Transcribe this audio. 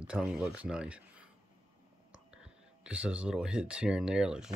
The tongue looks nice. Just those little hits here and there look